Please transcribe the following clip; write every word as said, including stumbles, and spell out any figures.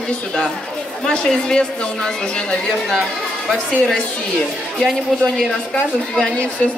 Иди сюда. Маша известна у нас уже, наверное, по всей России. Я не буду о ней рассказывать, вы о ней все знаете.